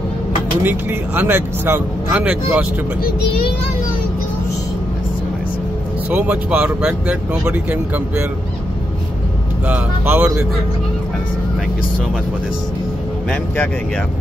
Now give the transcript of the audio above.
Uniquely unexhaustible. So much power packed that nobody can compare the power with it. Thank you so much for this. Ma'am, क्या कहेंगे आप?